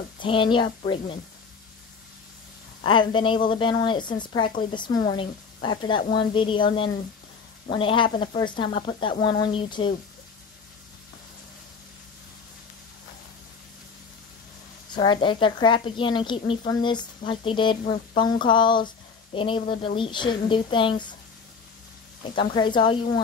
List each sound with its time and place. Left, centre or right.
0.2 s a woman's voice: centre
2.8 s a woman's voice: centre
4.5 s speech: left
4.7 s a woman's voice: centre
14.9 s a woman's voice: centre
22.2 s a woman's voice: centre